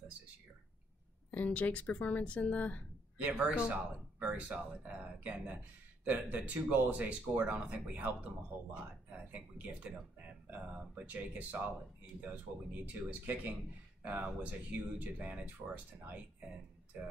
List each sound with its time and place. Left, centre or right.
1.3 s speech: centre
3.2 s speech: centre
12.8 s speech: right